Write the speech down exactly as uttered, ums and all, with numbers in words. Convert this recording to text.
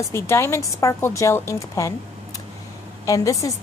The Diamond Sparkle Gel Ink Pen, and this is